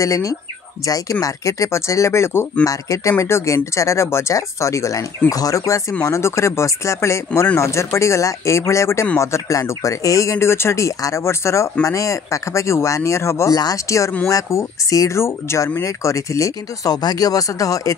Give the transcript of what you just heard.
ଦେଲେନି। ଯାଇକି ମାର୍କେଟରେ ପଚାରିଲା ବେଳକୁ ମାର୍କେଟରେ ମଧ୍ୟ ଗେଣ୍ଡୁ ଚାରାର ବଜାର ସରିଗଲାଣି। ଘରକୁ ଆସି ମନ ଦୁଃଖରେ ବସିଥିଲା ବେଳେ ମୋର ନଜର ପଡ଼ିଗଲା ଏଇଭଳିଆ ଗୋଟେ ମଦର ପ୍ଲାଣ୍ଟ ଉପରେ। ଏଇ ଗେଣ୍ଡୁ ଗଛଟି ଆର ବର୍ଷର, ମାନେ ପାଖାପାଖି 1 ଇୟର ହବ। ଲାଷ୍ଟ ଇୟର ମୁଁ ୟାକୁ ସିଡ୍ରୁ ଜର୍ମିନେଟ୍ କରିଥିଲି, କିନ୍ତୁ ସୌଭାଗ୍ୟବଶତଃ।